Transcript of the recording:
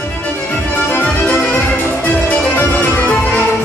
(no speech)